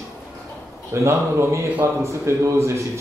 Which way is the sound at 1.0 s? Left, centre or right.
Right.